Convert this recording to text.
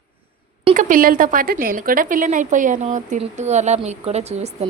ఇంకా పిల్లలతో పాటు నేను కూడా పిల్లని అయిపోయాను. తింటూ అలా మీకు కూడా చూపిస్తున్నాను.